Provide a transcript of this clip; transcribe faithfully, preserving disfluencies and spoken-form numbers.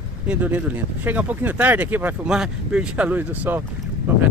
Lindo, lindo, lindo. Chega um pouquinho tarde aqui para filmar, perdi a luz do sol.